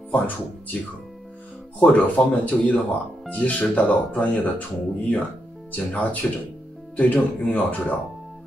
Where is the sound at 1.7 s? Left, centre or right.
Left.